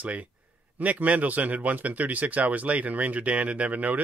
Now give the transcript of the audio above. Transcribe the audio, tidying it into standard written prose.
Nick Mendelson had once been 36 hours late and Ranger Dan had never noticed.